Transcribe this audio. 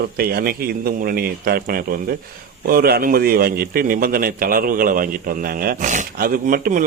அணுகி இந்து முன்னணி தரப்பினர் வந்து ஒரு அனுமதியை வாங்கிட்டு நிபந்தனை தளர்வுகளை வாங்கிட்டு வந்தாங்க. அதுக்கு மட்டும்.